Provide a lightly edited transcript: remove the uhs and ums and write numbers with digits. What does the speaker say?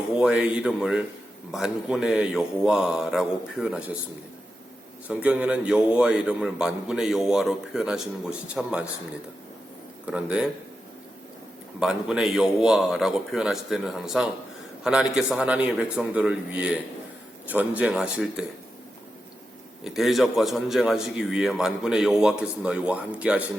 여호와의 이름을 만군의 여호와라고 표현하셨습니다. 성경에는 여호와의 이름을 만군의 여호와로 표현하시는 곳이 참 많습니다. 그런데 만군의 여호와라고 표현하실 때는 항상 하나님께서 하나님의 백성들을 위해 전쟁하실 때, 대적과 전쟁하시기 위해 만군의 여호와께서 너희와 함께 하신.